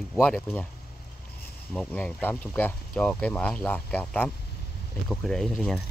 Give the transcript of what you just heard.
Quá đẹp cả nhà. 1800k cho cái mã là K8. Đây có cái rễ nữa cả nhà.